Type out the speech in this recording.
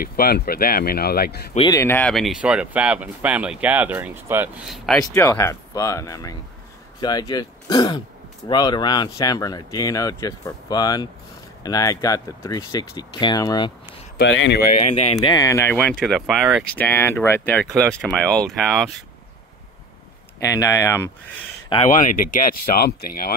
Fun for them, you know, like we didn't have any sort of family gatherings, but I still had fun. I mean, so I just rode around San Bernardino just for fun, and I got the 360 camera. But anyway, and then I went to the fireworks stand right there close to my old house, and I wanted to get something.